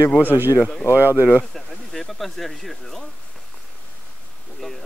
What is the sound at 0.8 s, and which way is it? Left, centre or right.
Speech, left.